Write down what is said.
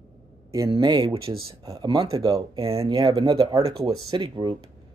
In May, which is a month ago, and you have another article with Citigroup.